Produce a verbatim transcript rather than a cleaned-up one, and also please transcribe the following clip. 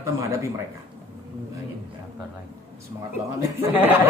Menghadapi mereka. Nah, gitu. Sabar lagi. Semangat banget nih.